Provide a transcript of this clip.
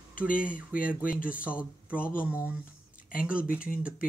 Today we are going to solve problem on angle between the